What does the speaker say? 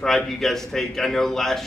Pride do you guys take? I know last